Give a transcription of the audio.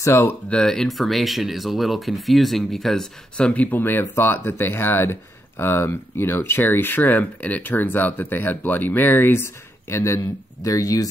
So the information is a little confusing because some people may have thought that they had, you know, cherry shrimp, and it turns out that they had Bloody Marys, and then they're using